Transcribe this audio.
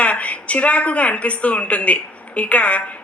చిరాకుగా అనిపిస్తూ ఉంటుంది. ఇక.